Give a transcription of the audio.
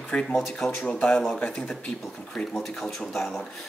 Create multicultural dialogue. I think that people can create multicultural dialogue.